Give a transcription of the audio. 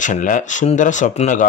சுந்தர சொப்னகா.